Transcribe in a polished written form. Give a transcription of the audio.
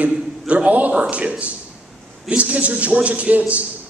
They're all of our kids. These kids are Georgia kids.